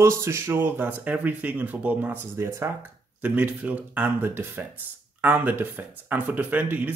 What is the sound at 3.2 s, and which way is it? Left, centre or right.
Speech, right.